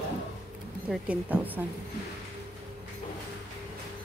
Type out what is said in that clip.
13,000.